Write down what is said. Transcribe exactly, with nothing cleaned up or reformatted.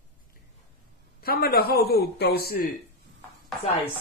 它们的厚度都是在。